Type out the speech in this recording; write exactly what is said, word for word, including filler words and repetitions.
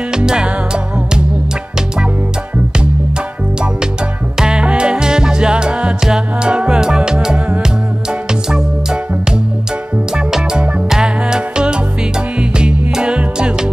Now. And Jah Jah words I fulfill.